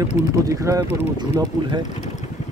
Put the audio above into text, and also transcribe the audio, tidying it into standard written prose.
पुल तो दिख रहा है पर वो झूला पुल है।